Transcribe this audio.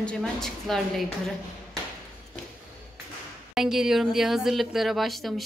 Hemen çıktılar bile yukarı. Ben geliyorum diye hazırlıklara başlamış.